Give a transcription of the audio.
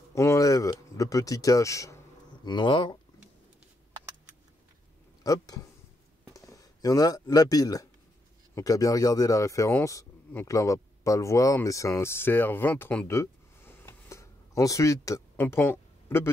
On enlève le petit cache noir. Hop. Et on a la pile. Donc à bien regarder la référence. Donc là on va pas le voir, mais c'est un CR2032. Ensuite, on prend le petit